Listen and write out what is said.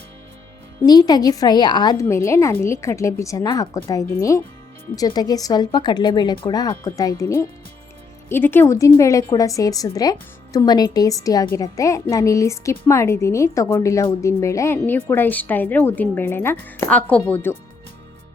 ನೀಟಾಗಿ ಫ್ರೈ ಆದಮೇಲೆ ನಾನಿಲ್ಲಿ ಕಡಲೆ ಬೀಜನ ಹಾಕ್ಕೋತಾ ಇದ್ದೀನಿ. ಜೊತೆಗೆ ಸ್ವಲ್ಪ ಕಡಲೆಬೇಳೆ ಕೂಡ ಹಾಕ್ಕೋತಾ ಇದ್ದೀನಿ. ಇದಕ್ಕೆ ಉದ್ದಿನಬೇಳೆ ಕೂಡ ಸೇರಿಸಿದ್ರೆ ತುಂಬಾ ಟೇಸ್ಟಿಯಾಗಿರುತ್ತೆ. ನಾನಿಲ್ಲಿ ಸ್ಕಿಪ್ ಮಾಡಿದ್ದೀನಿ, ತೊಗೊಂಡಿಲ್ಲ ಉದ್ದಿನಬೇಳೆ. ನೀವು ಕೂಡ ಇಷ್ಟ ಇದ್ದರೆ ಉದ್ದಿನಬೇಳೆನ ಹಾಕ್ಕೋಬೋದು.